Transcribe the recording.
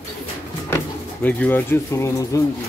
Ve güvercin suluğunuzun